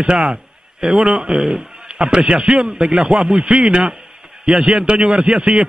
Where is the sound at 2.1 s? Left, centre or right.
Right.